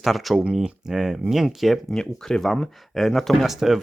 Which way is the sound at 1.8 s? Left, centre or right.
Centre.